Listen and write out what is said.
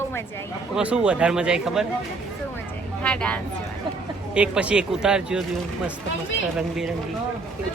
બહુ મજા આવી. એમાં શું વધારે મજા આવી ખબર? શું મજા આવી? હા, ડાન્સ જોવાની. એક પછી એક ઉતાર જો, મસ્ત મસ્ત રંગબેરંગી.